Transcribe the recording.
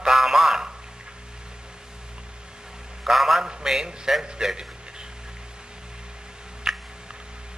Kaman. Kaman means sense gratification.